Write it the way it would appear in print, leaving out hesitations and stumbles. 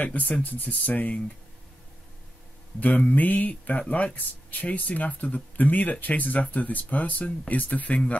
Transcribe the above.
Like the sentence is saying, the me that likes chasing after the me that chases after this person is the thing that